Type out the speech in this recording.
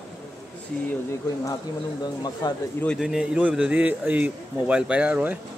ꯁꯤ ꯍꯧꯖꯤꯛ ꯑꯩꯈꯣꯏ ꯉꯥꯏꯍꯥꯛꯀꯤ ꯃꯅꯨꯡꯗ ꯃꯈꯥꯗ ꯏꯔꯣꯏꯗꯣꯏꯅꯦ꯫ ꯏꯔꯣꯏꯕꯗꯗꯤ ꯑꯩ ꯃꯣꯕꯥꯏꯜ ꯄꯥꯏꯔꯛꯑꯔꯣꯏ꯫